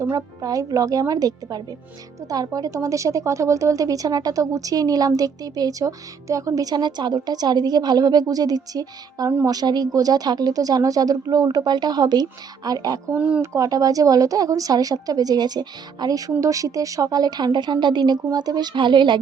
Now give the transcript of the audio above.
তোমরা প্রায় ব্লগে আমার দেখতে পারবে। তো তারপরে তোমাদের সাথে কথা বলতে বলতে বিছানাটা তো গুছিয়ে নিলাম, দেখতেই পেয়েছো। তো এখন বিছানার চাদরটা চারিদিকে ভালোভাবে গুজে দিচ্ছি, কারণ মশারি গোজা থাকলে তো জানো চাদরগুলো উল্টোপাল্টা হবেই। আর এখন কটা বাজে বলো তো? এখন 7:30 বেজে গেছে। আর এই সুন্দর শীতের সকালে ঠান্ডা ঠান্ডা দিনে ঘুমাতে বেশ ভালোই লাগে।